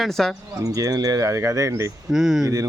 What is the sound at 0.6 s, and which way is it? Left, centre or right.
Speech, right.